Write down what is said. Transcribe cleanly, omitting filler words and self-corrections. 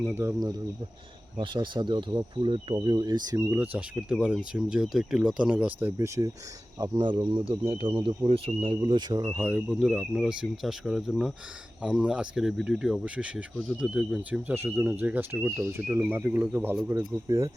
আপনাদের বাসার ছাদে অথবা ফুলের টবেও এই সিমগুলো চাষ করতে পারেন। সিম যেহেতু একটি লতানো গাছ, তাই বেশি আপনার এটার মধ্যে পরিশ্রম নাই বলে হয়। বন্ধুরা, আপনারা সিম চাষ করার জন্য আমরা আজকের এই ভিডিওটি অবশ্যই শেষ পর্যন্ত দেখবেন। সিম চাষের জন্য যে কাজটা করতে হবে সেটা হলো মাটিগুলোকে ভালো করে গুপিয়ে।